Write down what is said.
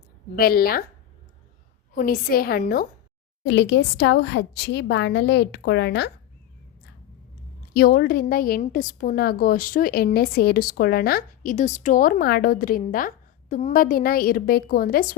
ಬೆಲ್ಲ, ಹುಣಸೆ ಹಣ್ಣು. ಮೊದಲಿಗೆ ಸ್ಟವ್ ಹಚ್ಚಿ ಬಾಣಲೆ ಇಟ್ಕೊಳ್ಳೋಣ. 7ರಿಂದ 8 ಸ್ಪೂನ್ ಆಗುವಷ್ಟು ಎಣ್ಣೆ ಸೇರಿಸ್ಕೊಳ್ಳೋಣ. ಇದು ಸ್ಟೋರ್ ಮಾಡೋದ್ರಿಂದ ತುಂಬ ದಿನ ಇರಬೇಕು ಅಂದರೆ.